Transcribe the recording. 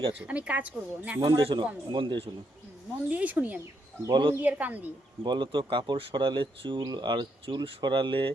ঠিক আছে। আমি কাজ করবো না। মন দিয়ে শোনো, মন দিয়ে শোনো। মন দিয়েই শুনি আমি। বলো। মন দিয়ে আর কান দিয়ে। বলো তো, কাপড় সরালে চুল আর চুল সরালে।